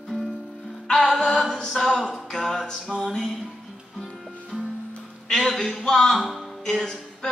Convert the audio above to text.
Our love is all of God's money. Everyone is.